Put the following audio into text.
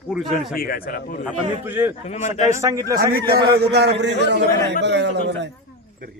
पूर्वीचं मी ठीक आहे, चला, पूर्वी. आता मी तुझे सकाळी सांगितलं सांगितलं आम्ही त्याला होतो, दारापर्यंत आलो नाही, बघायला आलो नाही.